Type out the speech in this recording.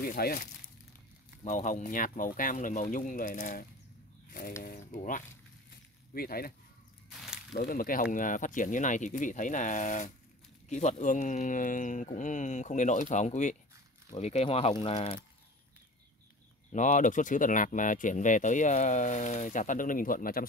Quý vị thấy này, màu hồng nhạt, màu cam rồi màu nhung rồi là đủ loại. Quý vị thấy này, đối với một cây hồng phát triển như này thì quý vị thấy là kỹ thuật ương cũng không đến nỗi phải không quý vị? Bởi vì cây hoa hồng là nó được xuất xứ từ Đà Lạt mà chuyển về tới Trà Tân, Đức Ninh, Bình Thuận mà chăm.